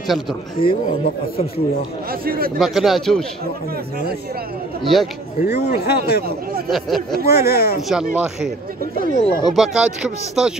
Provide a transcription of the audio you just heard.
حتى لدرك. ايوا ما قسمش الله. ما قنعتوش. ما قنعناش. ياك؟ ايوا الحقيقة. ولا ان شاء الله خير. والله. وبقى عندكم 16.